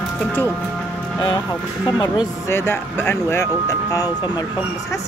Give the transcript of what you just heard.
فهمتوا؟ فما الرز زاده بانواعه تلقاو، فما الحمص.